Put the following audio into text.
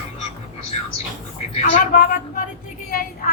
আমার বাবার বাড়ি থেকে এই।